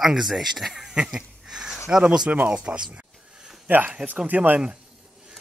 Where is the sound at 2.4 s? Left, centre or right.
Right.